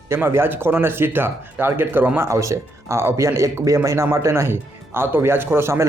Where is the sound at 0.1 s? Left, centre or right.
Right.